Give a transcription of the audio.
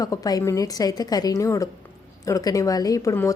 ఒక 5 మినిట్స్ అయితే కర్రీని ఉడకనివ్వాలి. ఇప్పుడు మూత